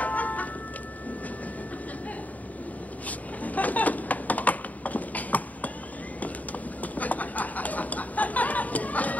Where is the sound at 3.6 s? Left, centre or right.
Left.